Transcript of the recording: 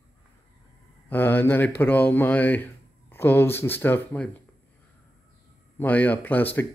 And then I put all my clothes and stuff, my plastic